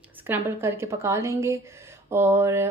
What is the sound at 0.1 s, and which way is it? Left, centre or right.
A woman's voice, centre.